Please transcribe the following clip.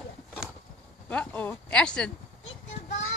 Uh-oh. Ashton.